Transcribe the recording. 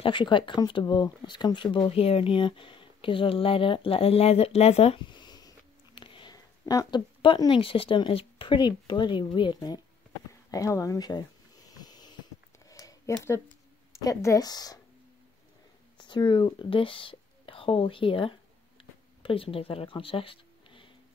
It's actually quite comfortable. It's comfortable here and here because of leather. Now, the buttoning system is pretty bloody weird, mate. Right, hold on, let me show you. You have to get this through this hole here. Please don't take that out of context.